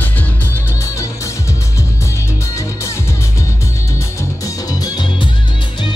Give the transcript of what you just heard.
(no speech)